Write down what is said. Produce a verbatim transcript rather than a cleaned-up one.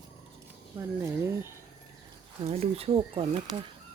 วันไหนนี่ หาดูโชคก่อนนะคะ